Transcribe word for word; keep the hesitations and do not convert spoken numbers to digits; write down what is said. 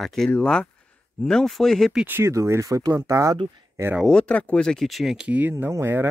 Aquele lá não foi repetido, ele foi plantado, era outra coisa que tinha aqui, não era.